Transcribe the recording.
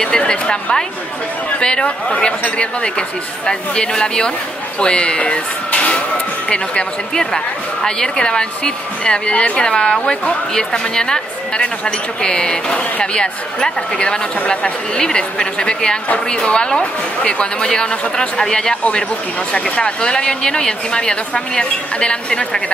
Billetes de stand-by, pero corríamos el riesgo de que si está lleno el avión, pues que nos quedamos en tierra. Ayer quedaba hueco y esta mañana madre nos ha dicho que había plazas, que quedaban 8 plazas libres, pero se ve que han corrido algo, que cuando hemos llegado nosotros había ya overbooking, o sea que estaba todo el avión lleno y encima había dos familias delante nuestra que